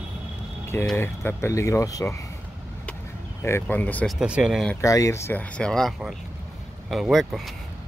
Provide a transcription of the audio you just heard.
Que está peligroso cuando se estacionen acá irse hacia abajo al hueco.